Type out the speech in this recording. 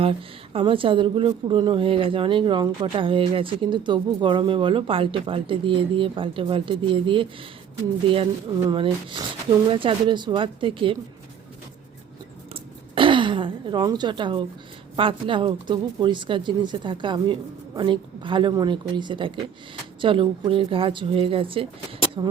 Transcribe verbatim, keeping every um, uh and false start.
আর আমার চাদরগুলো পুরনো হয়ে গেছে, অনেক রং কটা হয়ে গেছে, কিন্তু তবু গরমে বলো পাল্টে পাল্টে দিয়ে দিয়ে পাল্টে পাল্টে দিয়ে দিয়ে দেওয়া, মানে নোংরা চাদরে শোয়ার থেকে রং চটা হোক পাতলা হোক তবু পরিষ্কার জিনিসে থাকা আমি অনেক ভালো মনে করি সেটাকে। চলো উপরের গাছ হয়ে গেছে।